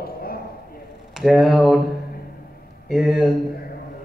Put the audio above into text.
Down, in.